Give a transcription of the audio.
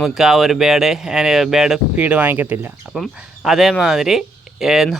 നമുക്ക് ആ ഒരു ബേഡ് ഫീഡ് വാങ്ങിക്കത്തില്ല. അപ്പം അതേമാതിരി.